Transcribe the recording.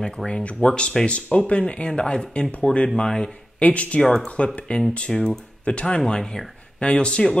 Range workspace open, and I've imported my HDR clip into the timeline here. Now you'll see it